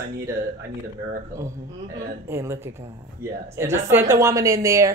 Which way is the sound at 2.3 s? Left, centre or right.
Centre.